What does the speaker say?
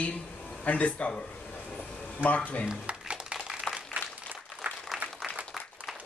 And discover. Mark Twain.